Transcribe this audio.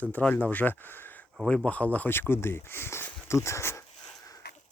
Центральна вже вимахала хоч куди. Тут.